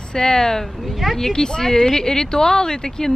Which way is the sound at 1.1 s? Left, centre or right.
Centre.